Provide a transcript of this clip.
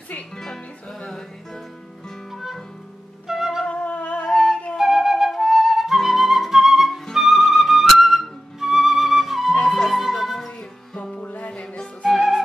Sí, la misma melodía. Esa ha sido muy popular en esos años.